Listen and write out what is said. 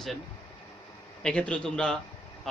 এক্ষেত্রে তোমরা।